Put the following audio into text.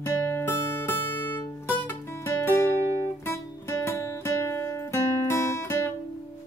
(no speech)